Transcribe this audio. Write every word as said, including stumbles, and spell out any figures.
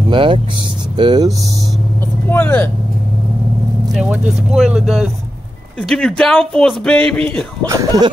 Next is a spoiler. And what the spoiler does is give you downforce, baby.